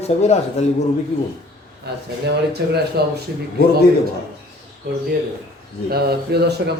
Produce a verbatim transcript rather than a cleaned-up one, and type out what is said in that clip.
ইচ্ছা করে আসে তাহলে গরু বিক্রি করবো। আচ্ছা, নেওয়ার ইচ্ছা করে আসলে অবশ্যই বিক্রি হবে গরু দিয়ে দেবো। ইনশাআল্লাহ। গরু দিয়ে দেবো। জি। তা প্রিয় দর্শক।